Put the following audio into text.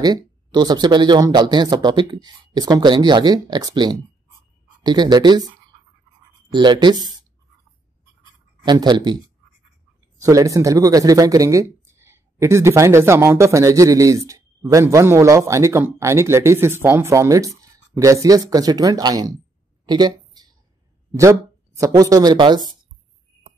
आगे। तो सबसे पहले जो हम डालते हैं सब टॉपिक, इसको हम करेंगे आगे एक्सप्लेन, ठीक है, that is lattice enthalpy. So lattice enthalpy को कैसे डिफाइन करेंगे? It is defined as the amount of energy released when 1 mole of ionic lattice is formed from its gaseous constituent ion, ठीक है। जब सपोज करो मेरे पास